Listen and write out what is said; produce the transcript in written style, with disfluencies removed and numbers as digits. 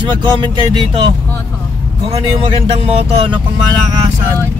Mag-comment kayo dito Moto. Kung ano yung magandang moto na pangmalakasan.